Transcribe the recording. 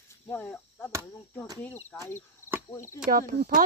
Cov phob.